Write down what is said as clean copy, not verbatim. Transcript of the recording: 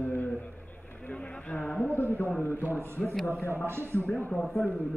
À un moment donné dans le sud-ouest, on va faire marcher, s'il vous plaît, encore une fois, le